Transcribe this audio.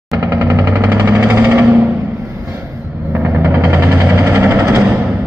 (no speech)